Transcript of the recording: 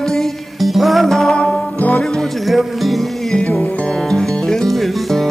Me, my Lord, Lord, won't you help me? Oh Lord, let me see.